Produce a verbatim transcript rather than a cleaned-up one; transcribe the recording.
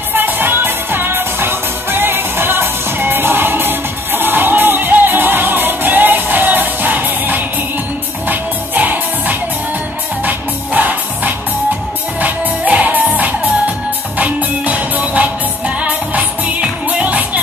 Right now it's time to break the chains. Oh yeah, break the chains. Dance, rise, dance. In the middle of this madness, we will stand.